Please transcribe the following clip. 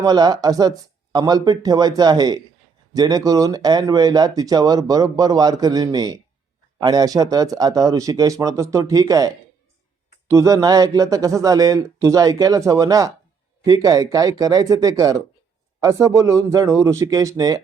मला असंच अमलपीठ ठेवायचं आहे, जेणेकरून ऐन वेळेला तिच्यावर बरोबर वार करीन मी. आणि अशातच आता ऋषिकेश म्हणत असतो, ठीक आहे, तुझं नाही ऐकलं तर कसं चालेल, तुझं ऐकायलाच हवं ना, ठीक आहे, काय करायचं ते कर. असं बोलून जणू ऋषिकेशने.